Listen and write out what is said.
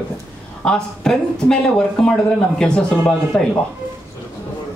ಆ ಸ್ಟ್ರೆಂತ್ ಮೇಲೆ ವರ್ಕ್ ಮಾಡಿದ್ರೆ ನಮ್ಮ ಕೆಲಸ ಸುಲಭ ಆಗುತ್ತಾ ಇಲ್ವಾ?